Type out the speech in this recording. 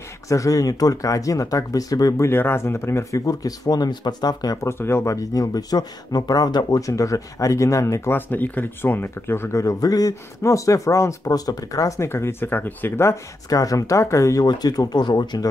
К сожалению, только один, а так бы, если бы были разные, например, фигурки с фонами, с подставками, я просто взял бы, объединил бы все, но правда очень даже оригинальный, классный и коллекционный, как я уже говорил, выглядит. Но Сет Роллинс просто прекрасный, как говорится, как и всегда, скажем так, его титул тоже очень даже